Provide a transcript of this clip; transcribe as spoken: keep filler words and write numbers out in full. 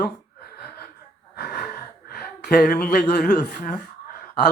Terimi de görüyorsunuz.